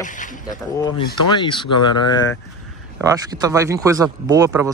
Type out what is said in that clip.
Porra, então é isso, galera. Eu acho que vai vir coisa boa pra vocês.